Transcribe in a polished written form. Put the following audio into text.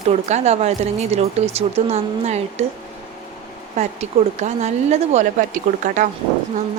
കൊടുക്കുക. അതാ വഴുതനങ്ങ ഇതിലോട്ട് വെച്ച് കൊടുത്ത് നന്നായിട്ട് പരട്ടി കൊടുക്കുക. നല്ലതുപോലെ പരട്ടി കൊടുക്കുക കേട്ടോ. നന്നായി.